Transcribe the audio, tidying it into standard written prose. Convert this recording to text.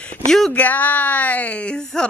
You guys, hold